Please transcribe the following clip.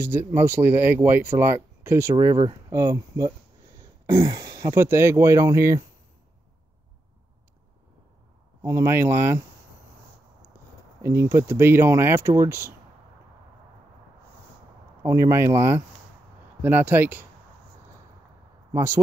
Used it mostly the egg weight for like Coosa River, but I put the egg weight on here on the main line, and you can put the bead on afterwards on your main line. Then I take my